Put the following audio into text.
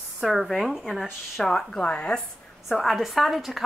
Serving in a shot glass. So I decided to